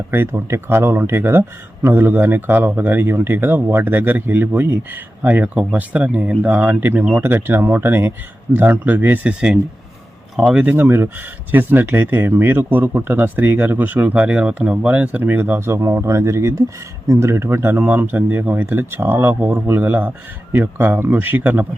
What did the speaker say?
ఎక్కడైతే ఉంటే కాలువలు ఉంటాయి కదా, నదులు కానీ కాలువలు కానీ ఇవి ఉంటాయి కదా, వాటి దగ్గరికి వెళ్ళిపోయి ఆ యొక్క వస్త్రాన్ని అంటే మీ మూట కట్టిన మూటని దాంట్లో వేసేసేయండి. ఆ విధంగా మీరు చేసినట్లయితే మీరు కోరుకుంటున్న స్త్రీ గారి, పురుషుడు, భార్య గారి మొత్తం ఎవరైనా సరే మీకు దాసోహం అవడం అనేది జరిగింది. ఇందులో ఎటువంటి అనుమానం, సందేహం అయితే చాలా పవర్ఫుల్ గల ఈ యొక్క వశీకరణ.